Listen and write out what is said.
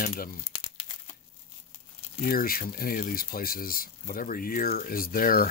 Random years from any of these places. Whatever year is there.